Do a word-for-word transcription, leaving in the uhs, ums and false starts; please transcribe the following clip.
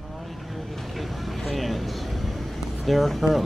Here to take a chance. There are currently.